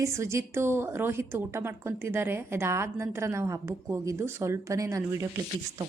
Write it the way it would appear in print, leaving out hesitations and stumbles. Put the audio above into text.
ಸುಜಿತ್ತು, ರೋಹಿತ್ ಊಟ ಮಾಡ್ಕೊತಿದ್ದಾರೆ. ಅದಾದ ನಂತರ ನಾವು ಹಬ್ಬಕ್ಕೆ ಹೋಗಿದ್ದು. ಸ್ವಲ್ಪನೇ ನಾನು ವೀಡಿಯೋ ಕ್ಲಿಪ್ಪಿಂಗ್ಸ್.